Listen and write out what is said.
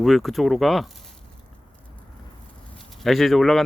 왜 그쪽으로 가? 아저씨 이제 올라간.